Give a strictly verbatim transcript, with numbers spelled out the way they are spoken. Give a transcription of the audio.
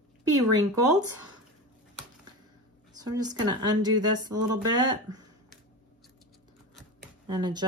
be wrinkled. So I'm just gonna undo this a little bit and adjust.